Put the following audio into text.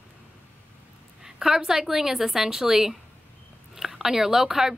Carb cycling is essentially on your low carb